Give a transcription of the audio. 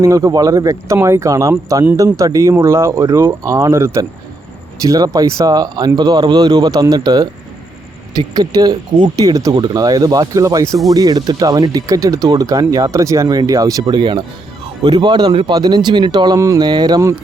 നിങ്ങൾക്ക് വളരെ വ്യക്തമായി കാണാം, തണ്ടും തടിയുമുള്ള ഒരു ആണൊരുത്തൻ ചില്ലറ പൈസ 50-ഓ 60-ഓ രൂപ തന്നിട്ട് ടിക്കറ്റ് കൂട്ടിയെടുത്ത് കൊടുക്കണം. അതായത് ബാക്കിയുള്ള പൈസ കൂടി എടുത്തിട്ട് അവന് ടിക്കറ്റ് എടുത്ത് കൊടുക്കാൻ, യാത്ര ചെയ്യാൻ വേണ്ടി ആവശ്യപ്പെടുകയാണ്. ഒരുപാട് തവണ, ഒരു 15 മിനിറ്റോളം നേരം.